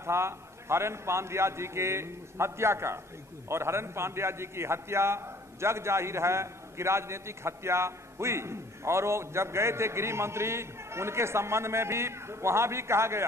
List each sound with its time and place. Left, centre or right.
0.0 s a man's voice: right